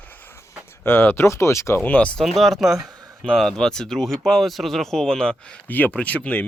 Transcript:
Трьохточка у нас стандартна, на 22 палець розрахована, є причіпний.